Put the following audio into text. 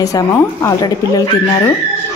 వేసాము. ఆల్రెడీ పిల్లలు తిన్నారు.